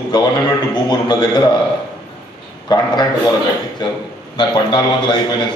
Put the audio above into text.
Government భూములు ఉన్న దగ్గర కాంట్రాక్ట్ ద్వారా కట్టించారు. నాకు 1400 అయిపోయినాయి.